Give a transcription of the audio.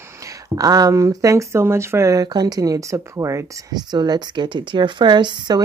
Thanks so much for your continued support. So let's get it here first. So we